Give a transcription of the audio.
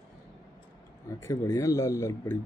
आंखें बढ़िया लाल लाल बड़ी।